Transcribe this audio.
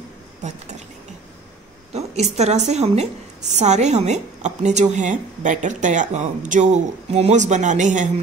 बंद कर लेंगे। तो इस तरह से हमने सारे हमें अपने जो हैं बैटर तैयार, जो मोमोज़ बनाने हैं।